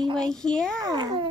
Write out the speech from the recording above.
Right here.